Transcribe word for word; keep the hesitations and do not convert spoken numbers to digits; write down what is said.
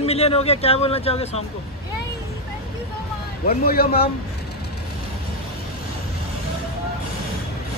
Million हो गया, क्या बोलना चाहोगे सॉन्ग को? One more year, ma'am.